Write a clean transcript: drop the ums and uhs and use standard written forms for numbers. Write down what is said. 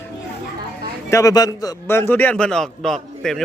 เจ้าไปเบิ่งทุเรียนเพิ่นออกดอกเต็มอยู่